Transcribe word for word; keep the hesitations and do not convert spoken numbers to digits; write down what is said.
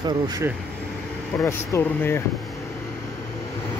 Хорошие, просторные.